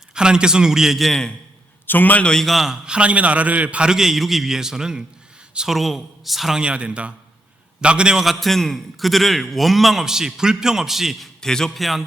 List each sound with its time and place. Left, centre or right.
0.1 s a man's voice: centre
1.9 s a man's voice: left
2.4 s a man's voice: centre
2.8 s a man's voice: right
3.8 s a man's voice: centre
6.6 s a man's voice: right
8.2 s a man's voice: centre
11.3 s a man's voice: centre
11.8 s a man's voice: centre